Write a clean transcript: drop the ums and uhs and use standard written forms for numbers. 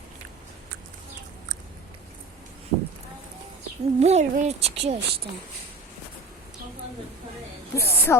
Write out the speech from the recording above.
Böyle böyle çıkıyor işte. Bu.